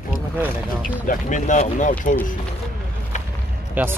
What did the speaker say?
Документ нав, нав 4 рӯз.